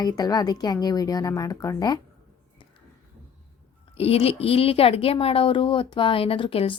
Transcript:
ಆಗಿತ್ತಲ್ವ, ಅದಕ್ಕೆ ಹಂಗೆ ವಿಡಿಯೋನ ಮಾಡಿಕೊಂಡೆ. ಇಲ್ಲಿಗೆ ಅಡುಗೆ ಮಾಡೋರು ಅಥವಾ ಏನಾದರೂ ಕೆಲಸ.